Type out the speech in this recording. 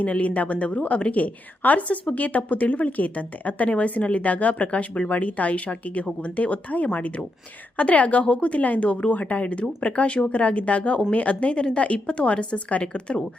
ಹಿನ್ನೆಲೆಯಿಂದ ಬಂದವರು. ಅವರಿಗೆ ಆರ್ಎಸ್ಎಸ್ ಬಗ್ಗೆ ತಪ್ಪು ತಿಳುವಳಿಕೆ ಇತ್ತಂತೆ. 10ನೇ ವಯಸ್ಸಿನಲ್ಲಿದ್ದಾಗ ಪ್ರಕಾಶ್ ಬೆಳವಾಡಿ ತಾಯಿ ಶಾಖೆಗೆ ಹೋಗುವಂತೆ ಒತ್ತಾಯ ಮಾಡಿದರು. ಆದರೆ ಆಗ ಹೋಗುವುದಿಲ್ಲ ಎಂದು ಅವರು ಹಠ ಹಿಡಿದರು. ಪ್ರಕಾಶ್ ಯುವಕರಾಗಿದ್ದಾಗ ಒಮ್ಮೆ 15ರಿಂದ 20 ಆರ್ಎಸ್ಎಸ್ ಕಾರ್ಯಕರ್ತರು.